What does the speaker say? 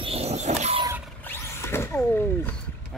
Oh.